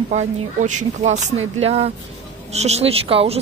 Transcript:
Компании очень классные для шашлычка. Уже.